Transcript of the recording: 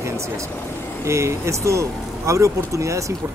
Esto abre oportunidades importantes.